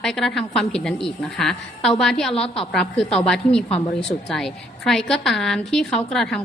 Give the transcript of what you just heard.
ไปกระทำความผิดนั้นอีกนะคะ เตาบาที่อัลลอฮ์ตอบรับคือเตาบาที่มีความบริสุทธิ์ใจ ใครก็ตามที่เขากระทำ